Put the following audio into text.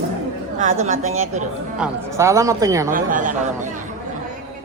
അത് മത്തങ്ങാക്കുരു. ആ, സാധാ മത്തങ്ങയാണോ അത്? സാധാ മത്തങ്ങ.